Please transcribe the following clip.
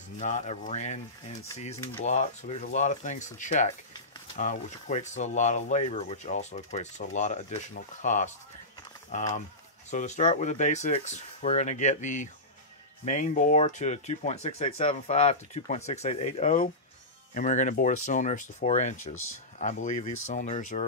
Not a ran in season block, so there's a lot of things to check, which equates to a lot of labor, which also equates to a lot of additional cost. So to start with the basics, we're going to get the main bore to 2.6875 to 2.6880, and we're going to bore the cylinders to 4 inches. I believe these cylinders are